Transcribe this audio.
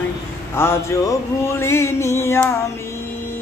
আজও ভুলিনি আমি।